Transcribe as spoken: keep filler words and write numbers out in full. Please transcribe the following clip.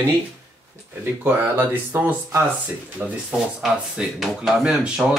La distance A C, la distance A C, donc la même chose.